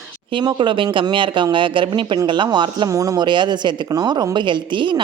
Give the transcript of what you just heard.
Haemoglobin கம்மியாக இருக்கவங்க, கர்ப்பிணி பெண்கள்லாம் வாரத்தில் 3 முறையாவது சேர்த்துக்கணும். ரொம்ப ஹெல்த்தி.